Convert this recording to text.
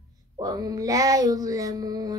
وهم لا يظلمون.